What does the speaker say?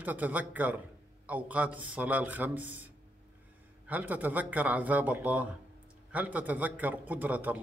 تتذكر أوقات الصلاة الخمس؟ هل تتذكر عذاب الله؟ هل تتذكر قدرة الله؟